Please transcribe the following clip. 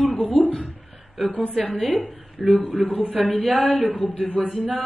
Tout le groupe concerné, le groupe familial, le groupe de voisinage.